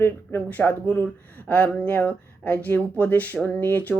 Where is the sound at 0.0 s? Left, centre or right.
Left.